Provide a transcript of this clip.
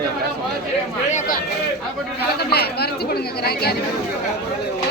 குறைச்சி கொடுங்க. கிராக்கி.